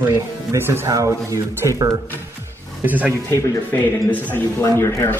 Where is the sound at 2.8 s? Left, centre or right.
Right.